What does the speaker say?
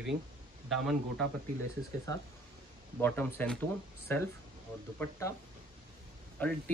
दामन गोटा पत्ती लेसेस के साथ, बॉटम सेंतून सेल्फ और दुपट्टा।